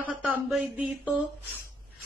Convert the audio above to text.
Nakatambay dito.